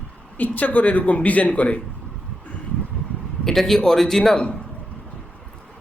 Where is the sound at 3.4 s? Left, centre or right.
Centre.